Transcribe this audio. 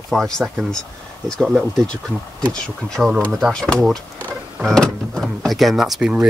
5 seconds. It's got a little digital controller on the dashboard, and again, that's been really